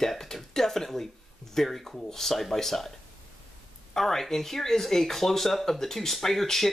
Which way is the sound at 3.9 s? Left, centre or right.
Centre.